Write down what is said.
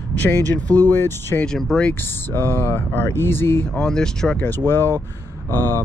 Changing fluids, changing brakes are easy on this truck as well.